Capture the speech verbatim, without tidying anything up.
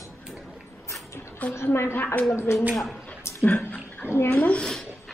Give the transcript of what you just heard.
ខ្ញុំស្មានថាអត់ល្វីងញ៉ាំ។